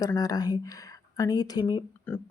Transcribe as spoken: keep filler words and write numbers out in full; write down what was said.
करणार आहे. आणि इथे मी.